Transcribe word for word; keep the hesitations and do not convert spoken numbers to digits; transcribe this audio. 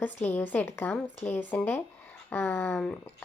Sleeves എടുക്കാം. സ്ലീവ്സിന്റെ.